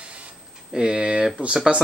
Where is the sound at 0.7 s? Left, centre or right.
Centre.